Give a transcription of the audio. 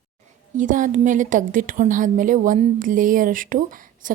ಇದಾದಮೇಲೆ ತೆಗ್ದಿಟ್ಕೊಂಡಾದಮೇಲೆ ಒಂದು ಲೇಯರಷ್ಟು.